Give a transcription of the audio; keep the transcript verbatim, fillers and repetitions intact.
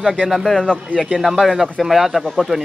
Yakienda mbele, yakienda mbali, unaweza kusema hata kokoto ni.